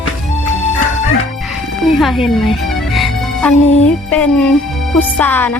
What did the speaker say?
นี่ค่ะเห็นไหม อันนี้เป็นพุทรานะ